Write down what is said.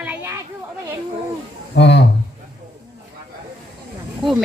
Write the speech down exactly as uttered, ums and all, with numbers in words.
อะไรยายคือเอาไปเห็นงู อ๋อ คู่